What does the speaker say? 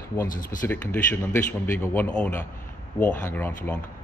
One's in specific condition, and this one being a one owner won't hang around for long.